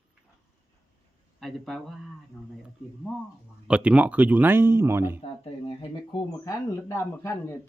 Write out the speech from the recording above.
อาจจะไปว่าน้องในอติหม้อว่า อติเหมาะคืออยู่ในหมอนี่ ตาเตยไงให้แม่ครูมาคันหรือดามมาคันเนี่ย